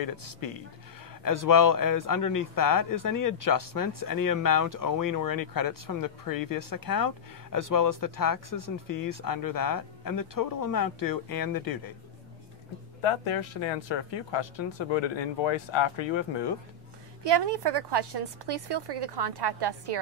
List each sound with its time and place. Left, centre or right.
0.0 s speech: left
13.0 s speech: left
17.3 s a woman's voice: right